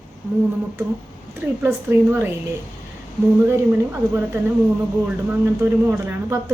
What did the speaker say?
3 മുത്തും 3+3 എന്ന് പറയില്ലേ, 3 കരിമണിയും അതുപോലെ തന്നെ 3 ഗോൾഡും, അങ്ങനത്തെ ഒരു മോഡലാണ്. 10